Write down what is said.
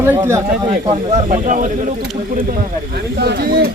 गावातले लोक कुठपर्यंत? म्हणजे.